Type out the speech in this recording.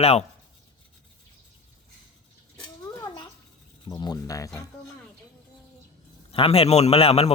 แล้ว บ่หมุนได้ครับ ตัวใหม่ไปเลย ห้ามเห็ดหมุนมาแล้วมันบ่